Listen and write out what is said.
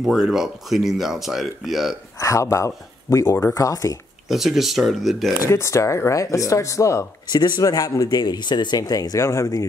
worried about cleaning the outside yet. How about we order coffee? That's a good start of the day. It's a good start, right? Let's start slow. See, this is what happened with David. He said the same thing. He's like, I don't have anything to